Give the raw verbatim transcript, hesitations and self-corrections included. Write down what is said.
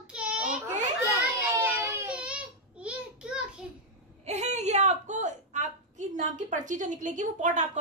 Okay. ये क्यों रखे? ये आपको आपकी नाम की पर्ची जो निकलेगी वो पॉट आपका।